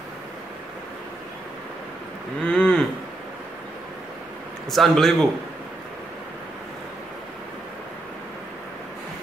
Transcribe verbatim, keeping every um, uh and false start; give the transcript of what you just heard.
Mmm. It's unbelievable.